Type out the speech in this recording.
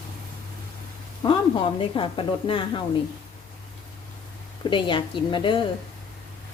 หอมหอมเลยค่ะปลารสหน้าเฮานี่ ผู้ใดอยากกินมาเด้อ